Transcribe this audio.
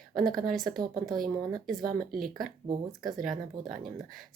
Ви на каналі Святого Пантелеймона і з вами лікар Богуцька Зоряна Богданівна.